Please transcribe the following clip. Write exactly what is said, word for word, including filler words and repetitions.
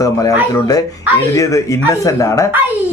മലയാളത്തിലുണ്ട്. എഴുതിയത് ഇന്നസെന്റ് ആണ്.